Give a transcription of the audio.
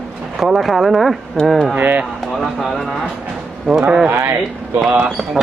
ขอราคาแล้วนะ โอเค ขอราคาแล้วนะ โอเค ไปตัว